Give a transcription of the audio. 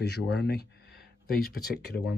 Visual only. These particular ones.